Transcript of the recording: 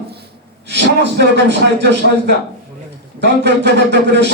সমস্ত রকম সাহায্য সহযোগিতা দলকে ঐক্যবদ্ধ করে।